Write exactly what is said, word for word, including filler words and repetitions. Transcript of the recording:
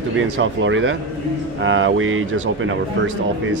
To be in South Florida. Uh, we just opened our first office.